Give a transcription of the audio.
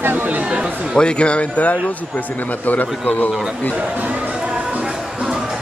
Oye, que me aventara algo súper cinematográfico, Gogo.